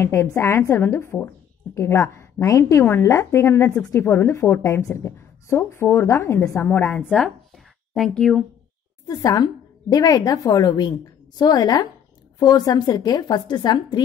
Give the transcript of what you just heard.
Times. Answer வந்து 4. ஓகேங்களா? 91ல் 364 வந்து 4 டைம்ஸ் இருக்குது. ஸோ 4 தான் இந்த சம்மோட answer. Thank you. Sum, divide the following. So அதில் 4 சம்ஸ் இருக்குது. First sum 3.